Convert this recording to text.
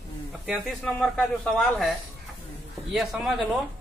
33 number का जो सवाल है ये समझ लो।